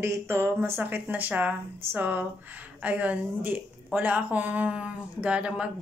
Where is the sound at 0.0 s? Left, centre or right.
Right.